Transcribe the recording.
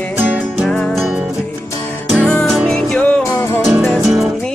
And I'll wait. I'm yours, there's no need.